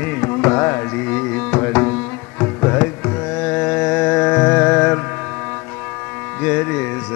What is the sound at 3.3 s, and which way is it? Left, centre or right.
Carnatic music, centre.